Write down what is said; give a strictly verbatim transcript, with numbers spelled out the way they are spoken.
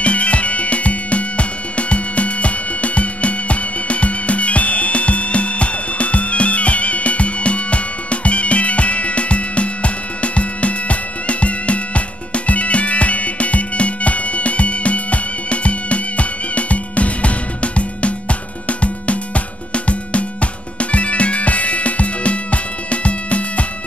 (no speech)